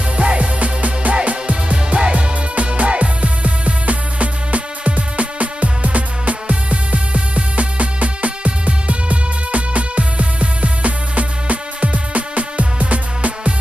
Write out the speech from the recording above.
(no speech)